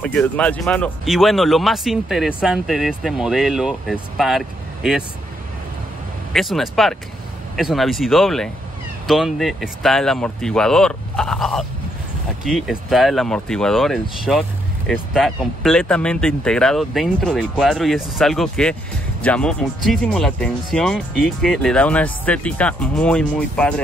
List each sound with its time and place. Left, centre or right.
0.0 s speech: centre
6.3 s speech: centre